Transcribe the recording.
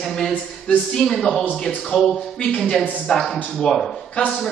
10 minutes, the steam in the hose gets cold, recondenses back into water. Customer